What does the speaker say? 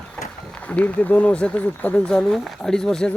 1.5 ते 2 वर्षातच उत्पादन चालू, 2.5 वर्षाचं.